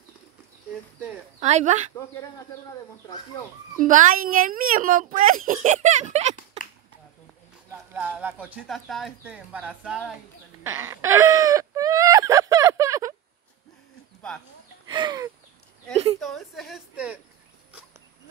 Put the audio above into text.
Ahí va. Todos quieren hacer una demostración. Va en el mismo, pues. La cochita está embarazada y peligrosa. Va. Entonces,